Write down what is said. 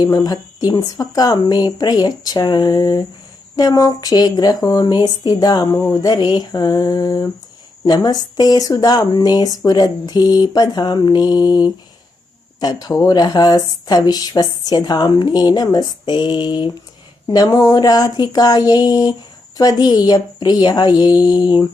भक्तिं स्वकां मे प्रयच्छ। न मोक्षे ग्रहो मेऽस्ति दामोदरेह। नमस्ते सुदाम्ने स्फुरद्धीपधाम्ने तथोरहस्थविश्वस्य धाम्ने नमस्ते। नमो राधिकायै त्वदीयप्रियायै।